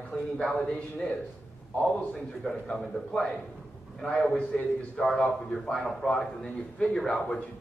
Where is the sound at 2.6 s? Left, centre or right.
Centre.